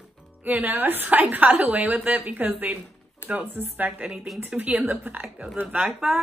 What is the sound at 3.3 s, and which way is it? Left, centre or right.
A woman's voice, right.